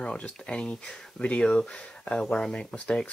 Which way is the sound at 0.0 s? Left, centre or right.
Left.